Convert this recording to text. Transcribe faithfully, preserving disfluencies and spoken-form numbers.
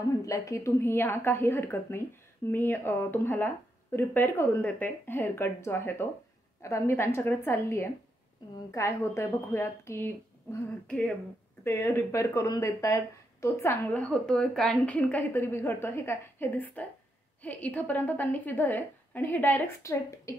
म्हटलं की तुम्ही या, काही हरकत नाही, मी तुम्हाला रिपेअर करून देते हेअरकट जो आहे तो. आता मी त्यांच्याकडे चालली आहे, काय होतं आहे बघूयात की की ते रिपेअर करून देत आहेत, तो चांगला होतो आहे का आणखीन काहीतरी बिघडतो. हे काय हे दिसतंय, हे इथंपर्यंत त्यांनी फिदर आहे आणि हे डायरेक्ट स्ट्रेट.